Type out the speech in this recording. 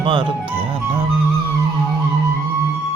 മർദ്ദനം.